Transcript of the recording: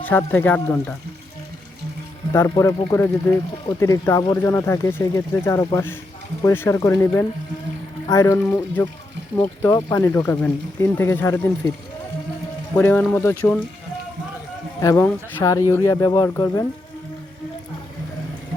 7 থেকে 8 ঘন্টা। তারপরে পুকুরে যদি অতিরিক্ত আবর্জনা থাকে, সেই ক্ষেত্রে চারপাশ পরিষ্কার করে নেবেন। আয়রন মুক্ত পানি ঢোকাবেন 3 থেকে 3.5 ফিট। পরিমাণ মতো চুন এবং সার ইউরিয়া ব্যবহার করবেন।